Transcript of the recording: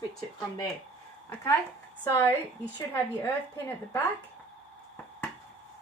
Switch it from there. Okay, so you should have your earth pin at the back.